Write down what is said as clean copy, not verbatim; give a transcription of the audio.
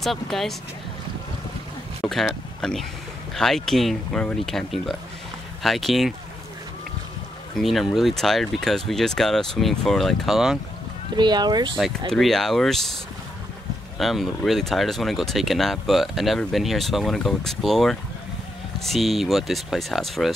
What's up, guys? Okay, I mean, hiking. We're already camping, but hiking. I mean, I'm really tired because we just got out of swimming for like how long? 3 hours. Like 3 hours. I'm really tired. I just want to go take a nap, but I've never been here, so I want to go explore, see what this place has for us.